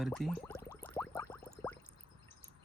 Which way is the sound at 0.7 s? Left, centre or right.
Centre.